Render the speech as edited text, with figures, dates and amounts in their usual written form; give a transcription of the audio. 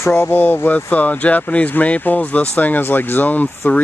Trouble with Japanese maples. This thing is like zone 3.